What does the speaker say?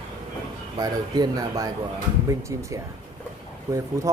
Bài đầu tiên là bài của Minh Chim Sẻ, quê Phú Thọ.